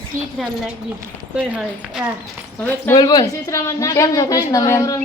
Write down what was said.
ચીથરામ નાખી દીધી. કોઈ હવે હા. હવે બોલ, બોલ. ચીથરામાં કેમ છો કૃષ્ણાબેન?